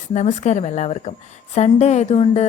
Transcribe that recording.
നമസ്കാരം എല്ലാവർക്കും. സൺഡേ ആയതുകൊണ്ട്